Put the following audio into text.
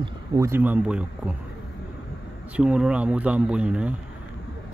오디만 보였고 지금은 아무도 안 보이네.